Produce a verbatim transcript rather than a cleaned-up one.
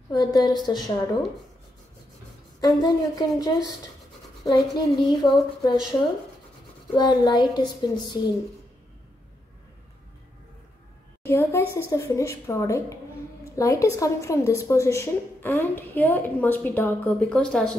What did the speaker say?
where there is the shadow, and then you can just lightly leave out pressure where light has been seen. Here guys is the finished product. Light is coming from this position, and here it must be darker because there's